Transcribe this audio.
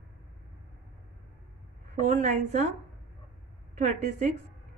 4 nines are 36.